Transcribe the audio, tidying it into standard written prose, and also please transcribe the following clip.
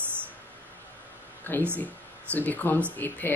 Can you see? So it becomes a pear.